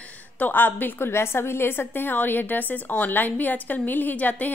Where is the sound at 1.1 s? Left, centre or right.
Left.